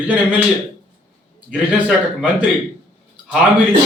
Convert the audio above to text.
గిరిజన ఎమ్మెల్యే, గిరిజన శాఖకు మంత్రి హామీలు.